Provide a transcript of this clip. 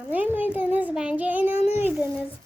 mıydınız? Bence inanırdınız.